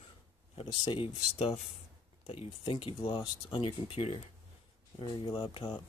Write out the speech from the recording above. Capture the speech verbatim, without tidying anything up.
How to save stuff that you think you've lost on your computer or your laptop.